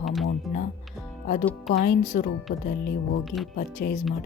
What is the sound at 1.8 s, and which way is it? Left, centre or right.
Speech, left.